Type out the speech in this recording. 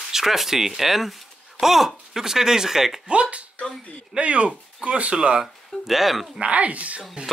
Scrafty en... Oh, Lucas, kijk deze gek. Wat? Kan die? Nee joh, Corsola. Damn. Nice.